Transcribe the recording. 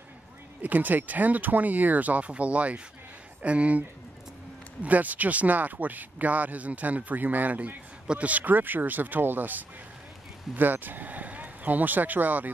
It can take 10 to 20 years off of a life, and that's just not what God has intended for humanity. But the scriptures have told us that homosexuality